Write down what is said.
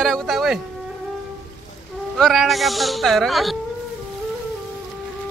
उता ओए ओ राणा काप्टर उता हेर।